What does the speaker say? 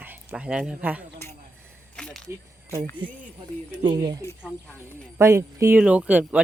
ไปแล้วนะคะ วันอาทิตย์ วันอาทิตย์ นี่พอดี นี่ไง ขึ้นช่องทางนี้ไง ไปพี่ยูโรเกิดวัน